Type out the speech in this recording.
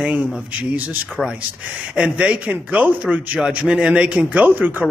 Name of Jesus Christ. And they can go through judgment and they can go through corruption.